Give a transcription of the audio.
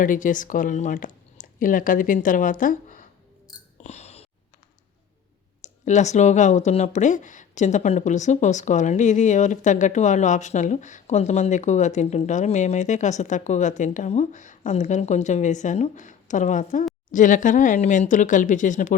Ready చేసుకోవాలన్నమాట. ఇలా కదిపిన తర్వాత ఇలా స్లోగా అవుతున్నప్పుడే చింతపండు పులుసు పోసుకోవాలండి. ఇది ఎవరికి తగ్గట్టు వాళ్ళు ఆప్షనల్. కొంతమంది ఎక్కువగా తింటుంటారు, మేమైతే కాస్త తక్కువగా తింటాము, అందుకని కొంచెం వేసాను. తర్వాత జీలకర్ర అండ్ మెంతులు కలిపి చేసిన పొడి.